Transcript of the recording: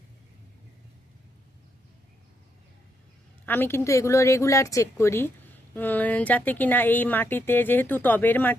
আমি কিন্তু এগুলো রেগুলার চেক করি, যাতে কিনা এই মাটিতে, যেহেতু টবের মাটি।